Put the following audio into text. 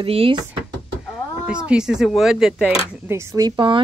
These pieces of wood that they sleep on.